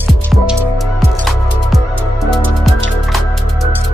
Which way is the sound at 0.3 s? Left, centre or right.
Centre.